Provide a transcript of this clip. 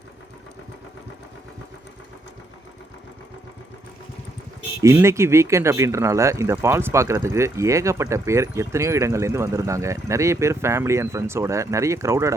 இன்னைக்கு வீக்கெண்ட் அப்படின்றனால இந்த ஃபால்ஸ் பார்க்குறதுக்கு ஏகப்பட்ட பேர் எத்தனையோ இடங்கள்லேருந்து வந்திருந்தாங்க. நிறைய பேர் ஃபேமிலி அண்ட் ஃப்ரெண்ட்ஸோட நிறைய க்ரௌடட்.